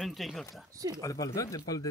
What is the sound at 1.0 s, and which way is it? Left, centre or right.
Speech, left.